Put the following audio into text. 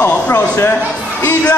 O, proszę. I dla